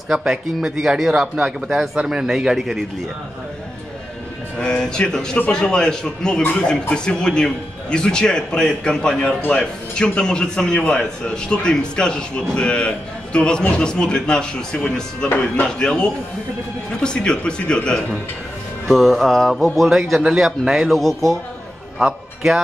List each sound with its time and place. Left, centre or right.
0.1 s speech: centre
2.0 s speech: centre
4.6 s a man's voice: centre
18.9 s speech: centre